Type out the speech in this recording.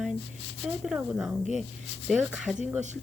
Had라고 나온 게 내가 가진 것일.